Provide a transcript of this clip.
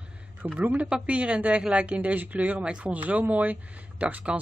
Gebloemde papieren en dergelijke in deze kleuren. Maar ik vond ze zo mooi. Ik dacht, ik kan